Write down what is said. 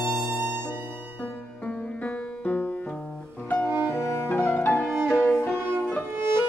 (no speech)